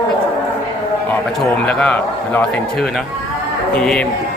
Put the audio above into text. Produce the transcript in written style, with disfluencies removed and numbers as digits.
อ๋อประชุมแล้วก็รอเซ็นชื่อเนาะ ทีม